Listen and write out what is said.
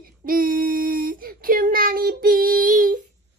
Bees, too many bees.